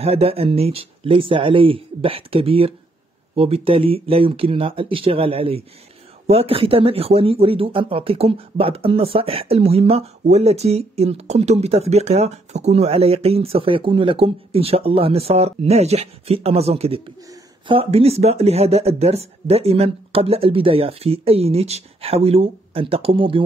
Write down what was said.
هذا ال niche ليس عليه بحث كبير، وبالتالي لا يمكننا الاشتغال عليه. وكختاما إخواني، أريد أن أعطيكم بعض النصائح المهمة والتي إن قمتم بتطبيقها فكونوا على يقين سوف يكون لكم إن شاء الله مسار ناجح في أمازون KDP. فبالنسبة لهذا الدرس، دائما قبل البداية في أي niche حاولوا أن تقوموا.